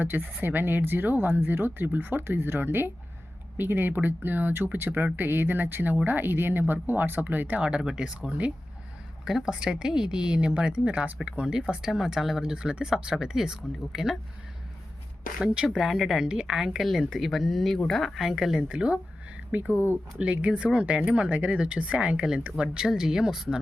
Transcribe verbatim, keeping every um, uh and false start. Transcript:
వచ్చేసి seven eight zero one zero triple four three zero అండి. మీకు నేను ఇప్పుడు ఆ, చూపించే ప్రోడక్ట్ ఏది నచ్చినా కూడా ఇదే నెంబర్కు వాట్సాప్లో అయితే ఆర్డర్ పెట్టేసుకోండి, ఓకేనా? ఫస్ట్ అయితే ఇది నెంబర్ అయితే మీరు రాసి పెట్టుకోండి. ఫస్ట్ టైం మన ఛానల్ ఎవరైనా చూసినట్లయితే సబ్స్క్రైబ్ అయితే చేసుకోండి, ఓకేనా? మంచి బ్రాండెడ్ అండి. యాంకిల్ లెంత్, ఇవన్నీ కూడా యాంకిల్ లెంత్లు. మీకు లెగ్గిన్స్ కూడా ఉంటాయండి మన దగ్గర. ఇది వచ్చేసి ankle length, original GM వస్తుంది.